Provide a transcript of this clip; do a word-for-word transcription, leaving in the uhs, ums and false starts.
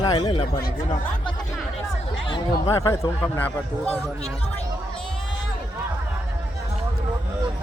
ไล่เลยล่ะบัดนี้พี่น้อง เอาวนไหว้ไฟสูงคำหนาประตูเขาตอนนี้ครับ